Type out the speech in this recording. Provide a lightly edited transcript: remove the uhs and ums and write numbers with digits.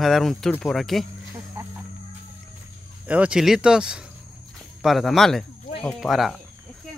A dar un tour por aquí. Esos chilitos para tamales o para... Es que